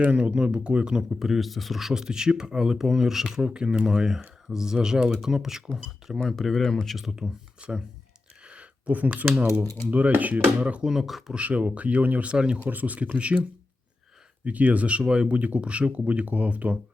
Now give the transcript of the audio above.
Одною боковою кнопкою перевірити 46-й чіп, але повної розшифровки немає. Зажали кнопочку, тримаємо, перевіряємо частоту. Все. По функціоналу. До речі, на рахунок прошивок є універсальні хорсовські ключі, які я зашиваю будь-яку прошивку будь-якого авто.